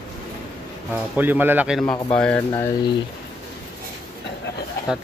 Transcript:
Full yung malalaki ng mga kabayan ay.